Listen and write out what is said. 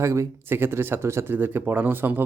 থাকবেই, সেক্ষেত্রে ছাত্রছাত্রীদেরকে পড়ানোও সম্ভব।